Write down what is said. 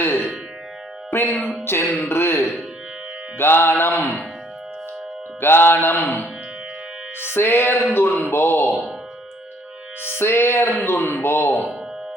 பின் சென்று, கானம் கானம், சேர்ந்துண்போம் சேர்ந்துண்போம்.